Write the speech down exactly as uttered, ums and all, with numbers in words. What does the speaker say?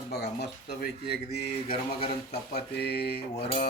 बघा, मस्तपैकी अगदी गरमागरम चपाती, वरण.